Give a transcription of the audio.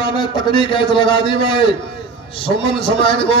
ने तकड़ी कैच लगा दी भाई। सुमन समायन को।